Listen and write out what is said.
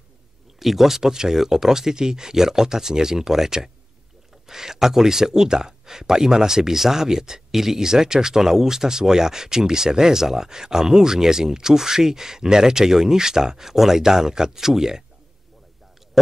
I Gospod će joj oprostiti, jer otac njezin poreče. Ako li se uda, pa ima na sebi zavjet ili izreče što na usta svoja čim bi se vezala, a muž njezin čuvši ne reče joj ništa onaj dan kad čuje.